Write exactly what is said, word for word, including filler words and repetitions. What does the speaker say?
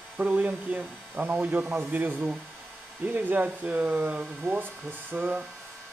Перлинки, она уйдет у нас в бирюзу. Или взять э, воск с.